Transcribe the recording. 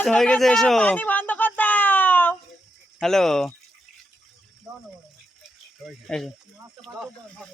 হয়ে গেছে, এসো। পানি বন্ধ কর দাও। হ্যালো, এসো।